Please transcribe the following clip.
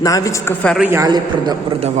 Навіть в кафе Роялі продавали.